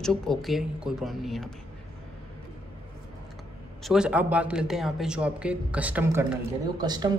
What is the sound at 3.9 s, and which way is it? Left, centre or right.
A man's voice, centre.